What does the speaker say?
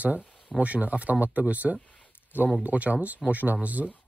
Mashina avtomatda bo'lsa, zamokni ochamiz, mashinamizni.